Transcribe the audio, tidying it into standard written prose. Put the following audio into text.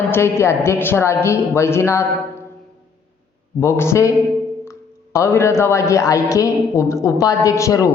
ಪಂಚಾಯಿತಿ ಅಧ್ಯಕ್ಷರಾಗಿ ವೈಜನಾಥ್ ಬೊಗ್ಸೆ ಅವಿರೋಧವಾಗಿ ಆಯ್ಕೆ, ಉಪಾಧ್ಯಕ್ಷರು.